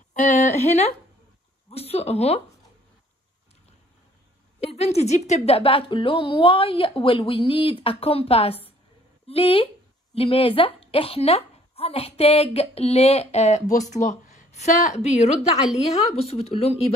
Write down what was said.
هنا بصوا اهو، البنت دي بتبدأ بقى تقول لهم why will we need a compass؟ ليه، لماذا إحنا هنحتاج لبوصلة؟ فبيرد عليها، بصوا بتقول لهم إيه.